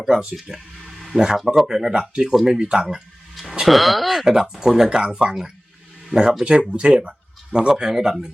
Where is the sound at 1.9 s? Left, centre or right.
Right.